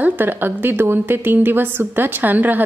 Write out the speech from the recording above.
तर अगदी 2 ते 3 दिवस सुद्धा छान राहत.